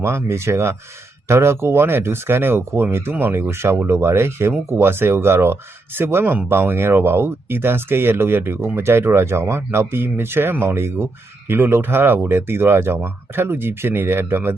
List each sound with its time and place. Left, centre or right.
0.0 s speech: right